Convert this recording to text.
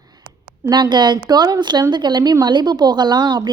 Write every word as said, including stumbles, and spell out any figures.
நாங்கள் டோரன்ஸ்லேருந்து கிளம்பி மலிபு போகலாம் அப்படின்னு.